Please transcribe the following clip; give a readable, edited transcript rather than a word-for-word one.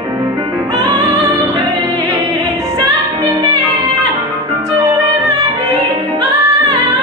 Always something there to remind me.